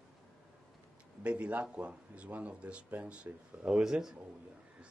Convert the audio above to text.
Bevilacqua is one of the expensive. Oh, is it? Oh, yeah.